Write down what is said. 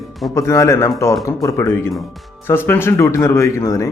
34 Nm ടോർക്കും പുറപ്പെടുവിക്കുന്നു. Suspension duty നിർവഹിക്കുന്നതിന്.